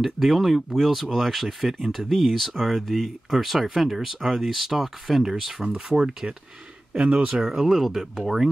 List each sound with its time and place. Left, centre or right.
0.0 s speech: centre
7.1 s speech: right
7.4 s speech: centre